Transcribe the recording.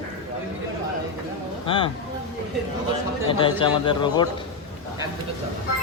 হ্যাঁ, এটা হচ্ছে আমাদের রোবট।